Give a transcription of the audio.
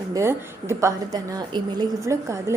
வந்து இங்கே பாரு தானா, என் மேலே இவ்வளோ காதல்.